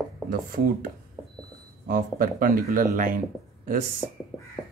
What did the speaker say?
The foot of perpendicular line is.